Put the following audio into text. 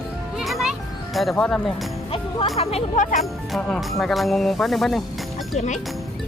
เนี่ยเอาไป เดี๋ยวพ่อทำเอง ให้คุณพ่อทำให้คุณพ่อทำ มากำลังงงๆแป๊บนึงแป๊บนึง โอเคไหม